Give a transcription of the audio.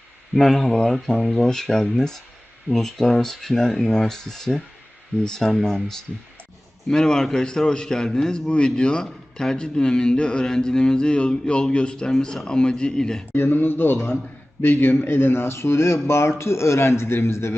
Merhabalar, kanalımıza hoş geldiniz. Uluslararası Final Üniversitesi Bilgisayar Mühendisliği. Merhaba arkadaşlar, hoş geldiniz. Bu video tercih döneminde öğrencilerimize yol göstermesi amacı ile yanımızda olan Begüm, Elena, Sude ve Bartu öğrencilerimizle.